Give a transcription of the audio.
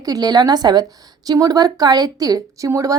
किडलेल्या नसाव्यात. चिमूटभर काळे तीळ, चिमूटभर.